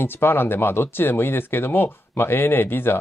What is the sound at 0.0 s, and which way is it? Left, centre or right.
Speech, left.